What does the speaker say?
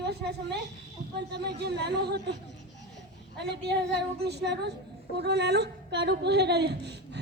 દિવસના સમયે હું પણ તમે જેમ નાનો હતો અને 2019ના રોજ કોરોનાનો કાળો કહેર આવ્યો.